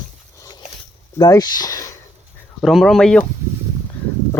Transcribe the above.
Guys, રોમ રોમ ભાઈઓ.